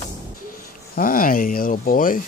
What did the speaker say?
Hi, little boy.